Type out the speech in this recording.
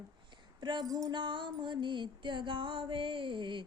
प्रभु नाम नित्य गावे.